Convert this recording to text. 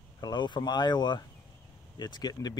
Hello from Iowa. It's getting to be